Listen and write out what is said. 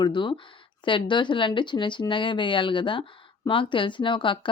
Set దోశలు అంటే చిన్న చిన్నగా వేయాలి కదా. మాకు తెలిసిన ఒక అక్క.